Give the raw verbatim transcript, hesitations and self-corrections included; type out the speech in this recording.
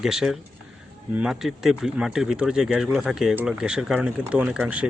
গ্যাসের মাটিতে মাটির ভিতরে যে গ্যাসগুলো থাকে, এগুলো গ্যাসের কারণে কিন্তু অনেকাংশে।